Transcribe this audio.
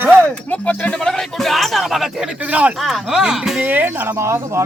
32 மலர்களை கொண்டு ஆதாரமாக சேமித்ததினால் என்றுமே நலமாக.